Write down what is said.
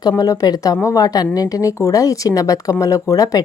బతుకమ్మలో పెడతామో వాటన్నింటినీ కూడా ఈ చిన్న బతుకమ్మలో కూడా.